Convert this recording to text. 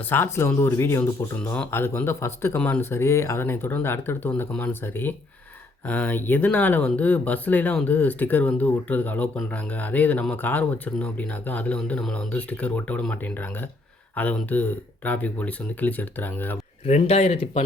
ஷார்ட்ஸில் வந்து ஒரு வீடியோ வந்து போட்டிருந்தோம். அதுக்கு வந்து ஃபஸ்ட்டு கமாண்ட் சரி, அதனை தொடர்ந்து அடுத்தடுத்து வந்த கமாண்ட் சரி, எதனால் வந்து பஸ்ஸுலலாம் வந்து ஸ்டிக்கர் வந்து ஒட்டுறதுக்கு அலோவ் பண்ணுறாங்க, அதே இது நம்ம கார் வச்சுருந்தோம் அப்படின்னாக்கா அதில் வந்து நம்மளை வந்து ஸ்டிக்கர் ஒட்ட விட மாட்டேன்றாங்க. அதை வந்து டிராஃபிக் போலீஸ் வந்து கிழிச்சு எடுத்துறாங்க. 2012.